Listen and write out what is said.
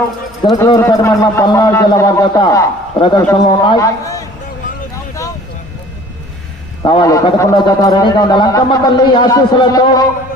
చిలకలూరుపేట మండలం పల్నాడు జిల్లా వారి జత ప్రదర్శనలో ఉన్నాయి. కావాలి 11వ జత రెడీగా ఉండాలి. అంకమ్మ తల్లి ఆశీస్సులతో.